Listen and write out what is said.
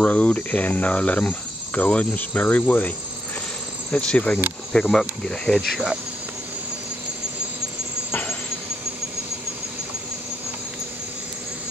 Road and let him go on his merry way. Let's see if I can pick him up and get a headshot.